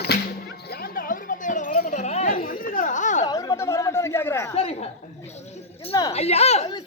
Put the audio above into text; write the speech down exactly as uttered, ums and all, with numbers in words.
ஏன்டா அவரு மட்டும் ஏன்டா வர மாட்டாரா? வந்திருக்காரா? அவர் மட்டும் வர மாட்டாரா கேக்குறேன். சரிங்க. என்ன? ஐயா. பழனி.